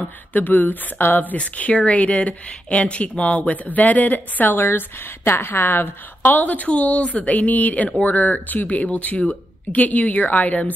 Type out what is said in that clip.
The booths of this curated antique mall with vetted sellers that have all the tools that they need in order to be able to get you your items.